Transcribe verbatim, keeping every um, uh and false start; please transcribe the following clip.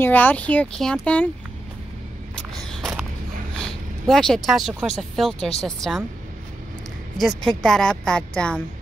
You're out here camping. We actually attached, of course, a filter system. We just picked that up at um,